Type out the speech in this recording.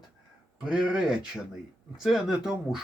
Приречений. Це не тому,